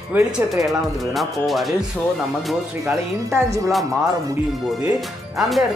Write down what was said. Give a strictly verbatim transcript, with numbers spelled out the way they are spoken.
வெளிச்சத்துல எல்லாம் வந்து பார்த்தீங்கன்னா போவார். ஸோ நம்ம கோஸ்ட் ஃப்ரீக்கால இன்டான்ஜிபிளாக மாற முடியும் போது அந்த இடத்துல.